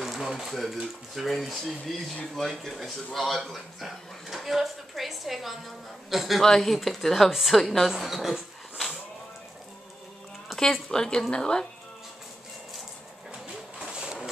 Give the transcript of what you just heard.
His mom said, "Is there any CDs you'd like?" And I said, "Well, I'd like that one." You left the price tag on though, Mom. Well, he picked it out, so he knows the price. Okay, want to get another one?